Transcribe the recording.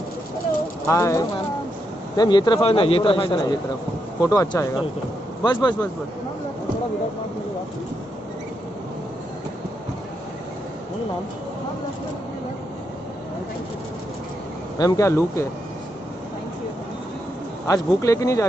Hi ma'am, ये तरफ आओ ना, ये तरफ आए ना, ये तरफ फोटो अच्छा आएगा। बस बस बस बस। मैम क्या लुक है आज, बुक लेके नहीं जा।